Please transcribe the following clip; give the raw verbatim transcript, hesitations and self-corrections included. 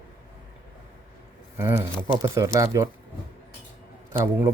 อ่าหลวงพ่อประเสริฐลาภยศ ท่าวุ้งลพ